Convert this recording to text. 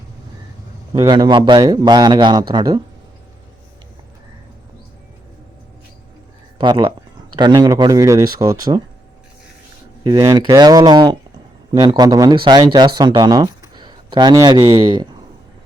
ఇదిగోండి మా అబ్బాయి బాగానే కానొస్తున్నాడు. పర్లా, రన్నింగ్లో కూడా వీడియో తీసుకోవచ్చు. ఇది నేను కేవలం కొంతమందికి సాయం చేస్తుంటాను, కానీ అది.